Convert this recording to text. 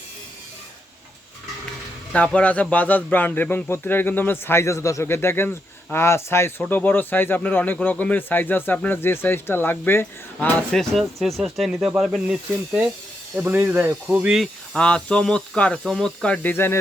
তারপর আছে বাজাজ ব্র্যান্ড এবং প্রতিটার কিন্তু আপনার সাইজ আছে দর্শক। দেখেন সাইজ ছোটো বড় সাইজ, আপনার অনেক রকমের সাইজ আছে। আপনার যে সাইজটা লাগবে সে সাইজটাই নিতে পারবেন নিশ্চিন্তে এবং নির্দ্বিধায়। খুবই চমৎকার চমৎকার ডিজাইনের।